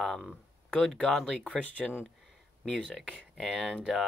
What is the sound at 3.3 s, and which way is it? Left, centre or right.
Speech, centre.